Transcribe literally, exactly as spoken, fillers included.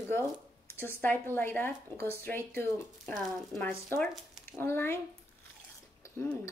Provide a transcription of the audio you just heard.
Go, just type it like that, go straight to uh, my store online. Mm.